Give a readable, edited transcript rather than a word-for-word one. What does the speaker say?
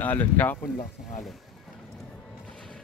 Alon, kahapon lakas ng alon.